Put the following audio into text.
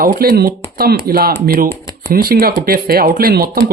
Outline మొత్తం ఇలా మీరు ఫినిషింగ్గా కుట్టేస్తే అవుట్లైన్ మొత్తం.